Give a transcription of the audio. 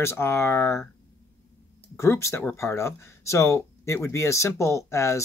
There's our groups that we're part of. So it would be as simple as